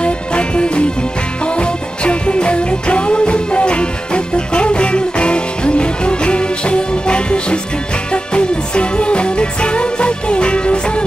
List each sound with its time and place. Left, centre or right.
0.0 s music: left